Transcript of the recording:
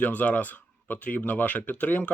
Зараз потрібна ваша підтримка.